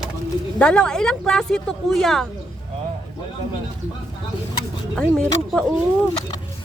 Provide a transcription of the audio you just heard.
Dalawa, ilang klase ito, kuya? Ay, meron pa, oh.